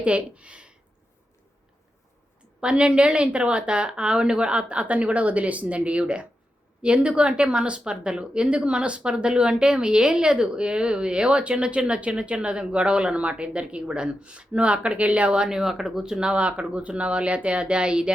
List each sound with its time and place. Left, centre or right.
0.0 s speech: right
2.6 s speech: right